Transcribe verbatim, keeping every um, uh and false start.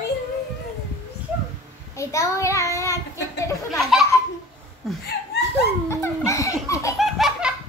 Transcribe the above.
Estamos grabando aquí el teléfono allá.